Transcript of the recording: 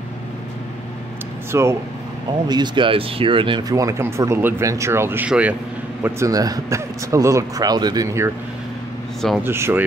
So all these guys here, and then if you want to come for a little adventure, I'll just show you what's in the, it's a little crowded in here. So I'll just show you.